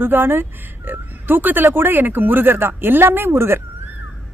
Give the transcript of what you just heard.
முருகான்னு தூக்கத்துல கூட எனக்கு முருகர் தான், எல்லாமே முருகர்.